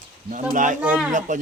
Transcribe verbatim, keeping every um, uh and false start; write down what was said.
น้ำลายอมแล้วก็